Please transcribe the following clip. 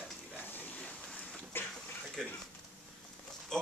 To you back there. I can.